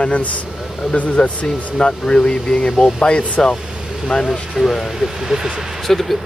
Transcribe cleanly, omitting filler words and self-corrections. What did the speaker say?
Finance a business that seems not really being able by itself to manage to get to deficit? So the